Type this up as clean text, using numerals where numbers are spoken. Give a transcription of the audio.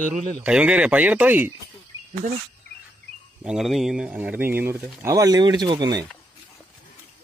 കയ്യൻ കയറിയ പയ്യെടുത്തോയി. അങ്ങോട്ട് നീങ്ങുന്നു, അങ്ങോട്ട് നീങ്ങിന്ന് കൊടുത്തേ. ആ വള്ളി പിടിച്ച് പോക്കുന്നേ.